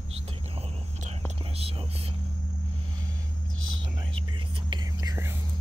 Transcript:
Just taking a little time to myself. This is a nice, beautiful game trail.